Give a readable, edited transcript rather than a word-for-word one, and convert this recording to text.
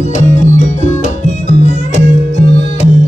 (no speech)